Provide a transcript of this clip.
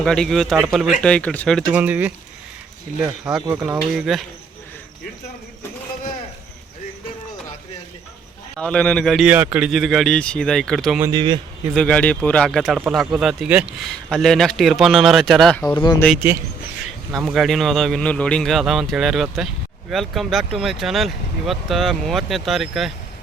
ಗಾಡಿಗೆ ತಾಡ್ಪಲ್ ಬಿಟ್ಟು ಈ ಕಡೆ ಸೈಡ್ ತೊಗೊಂಡಿವಿ. ಇಲ್ಲೇ ಹಾಕ್ಬೇಕು ನಾವು ಈಗ. ಆವಲ ನನ್ನ ಗಾಡಿ ಆ ಕಡೆ ಇದ್ದಿದ್ದ ಗಾಡಿ ಸೀದಾ ಈ ಕಡೆ ತೊಗೊಂಬಂದೀವಿ. ಇದು ಗಾಡಿ ಪೂರ ಹಗ್ಗ ತಡ್ಪಲ್ ಹಾಕೋದಾತೀಗ. ಅಲ್ಲೇ ನೆಕ್ಸ್ಟ್ ಇರ್ಪಾನ್ ಅನ್ನೋರು ಹಚ್ಚಾರ, ಅವ್ರದ್ದು ಒಂದು ಐತಿ. ನಮ್ಮ ಗಾಡಿನೂ ಅದಾವ, ಇನ್ನೂ ಲೋಡಿಂಗ್ ಅದಾವ ಅಂತ ಹೇಳ್ಯಾರ ಇವತ್ತು. Welcome back to my channel. ಇವತ್ತು 30ನೇ ತಾರೀಕು.